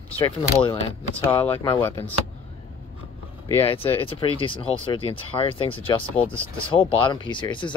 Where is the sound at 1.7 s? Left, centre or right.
Centre.